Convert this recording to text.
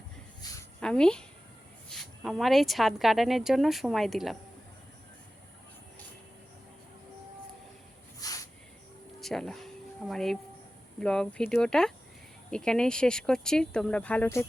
আমি আমার এই ছাদ গার্ডেনের জন্য সময় দিলাম। চলো, আমার এই ব্লগ ভিডিওটা এখানেই শেষ করছি। তোমরা ভালো থেকো।